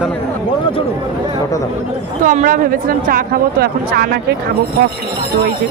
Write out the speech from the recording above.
তো আমরা ভেবেছিলাম চা খাবো, তো এখন চা না খেয়ে খাবো কফি। তো এই যে।